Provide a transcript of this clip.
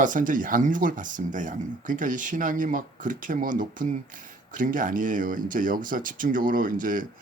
와서 이제 양육을 받습니다. 양육. 그러니까 이 신앙이 막 그렇게 뭐 높은 그런 게 아니에요. 이제 여기서 집중적으로 이제